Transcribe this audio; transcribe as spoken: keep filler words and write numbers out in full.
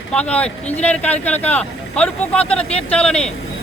మాకు ఇంజనీర్ కార్మికుల కడుపు కోతను తీర్చాలని.